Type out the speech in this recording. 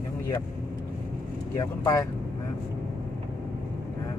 ยังเหยียบ ขึ้นไปนะ